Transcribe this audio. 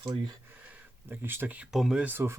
Swoich jakichś takich pomysłów.